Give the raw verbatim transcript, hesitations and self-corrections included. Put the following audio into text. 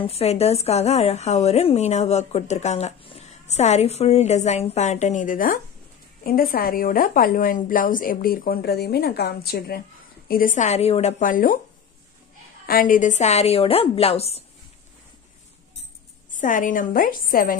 ஃபெதர்ஸ்க்காக அழகாக ஒரு மீனா ஒர்க் கொடுத்துருக்காங்க. Saree full design pattern இதுதான். இந்த சாரியோட பல்லு அண்ட் பிளவுஸ் எப்படி இருக்குன்றதையுமே நான் காமிச்சிடுறேன். இது சாரியோட பல்லு அண்ட் இது சாரியோட blouse. Saree number seven.